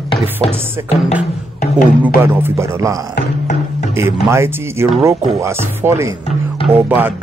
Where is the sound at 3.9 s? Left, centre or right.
Centre.